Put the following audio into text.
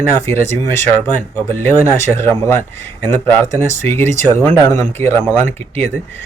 ഫി റജബി വ ശഅബാൻ വബല്ലിഗ്നാ ഷഹ്ർ റമദാൻ എന്ന പ്രാർത്ഥന സ്വീകരിച്ചു. അതുകൊണ്ടാണ് നമുക്ക് ഈ റമദാൻ കിട്ടിയത്.